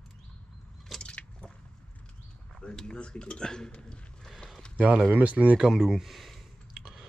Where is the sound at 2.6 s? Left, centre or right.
Left.